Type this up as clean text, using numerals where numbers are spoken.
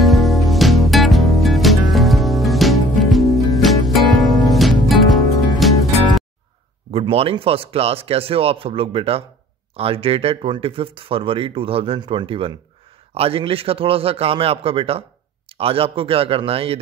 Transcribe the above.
Good morning first class, कैसे हो आप सब लोग बेटा। आज डेट है 25 फरवरी 2021। आज इंग्लिश का थोड़ा सा काम है आपका बेटा। आज आपको क्या करना है, ये।